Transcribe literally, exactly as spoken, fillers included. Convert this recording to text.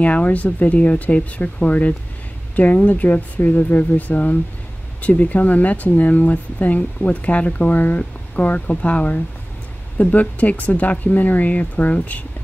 Hours of videotapes recorded during the trip through the river zone to become a metonym with, with categorical power. The book takes a documentary approach.